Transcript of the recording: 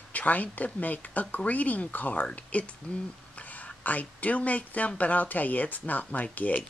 Trying to make a greeting card. I do make them, but I'll tell you, it's not my gig.